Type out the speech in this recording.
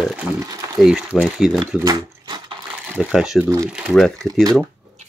E é isto que vem aqui dentro da caixa do Red Cathedral.